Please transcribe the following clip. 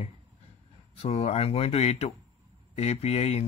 So I'm going to hit API in.